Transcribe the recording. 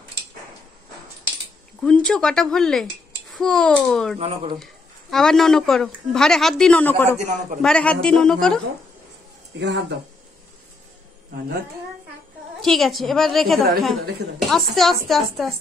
গুনছো কটা ভরলে? 4। আবার নন করো, ভারে হাত দিয়ে নন করো, ভারে হাত দিয়ে নন করো। এখানে হাত দাও। ঠিক আছে, এবার রেখে দাও। হ্যাঁ, আস্তে আস্তে আস্তে আস্তে।